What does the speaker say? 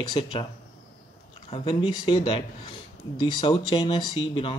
Etc. When we say that the South China Sea belongs